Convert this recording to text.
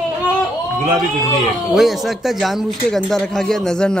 गुलाबी गुजरी है। वही ऐसा लगता है जानबूझ के गंदा रखा गया, नजर ना।